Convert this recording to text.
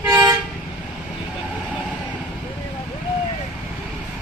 (no speech)